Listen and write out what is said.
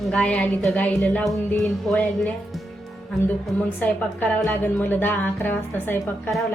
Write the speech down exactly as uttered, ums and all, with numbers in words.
गाय आली तर गाईला लावून देईन पोळ्या गिळ्या आणि दुप मग स्वयंपाक करावा लागेल मला. दहा अकरा वाजता स्वयंपाक करावा.